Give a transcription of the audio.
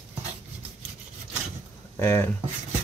Ayan.